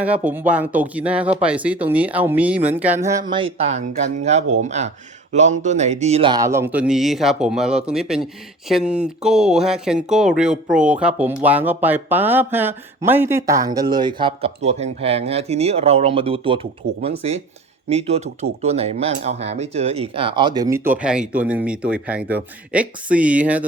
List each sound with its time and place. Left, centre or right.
0.0 s speech: centre